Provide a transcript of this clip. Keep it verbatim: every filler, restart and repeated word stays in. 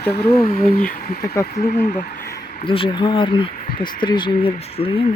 Реставровані, така клумба, дуже гарно пострижені рослини.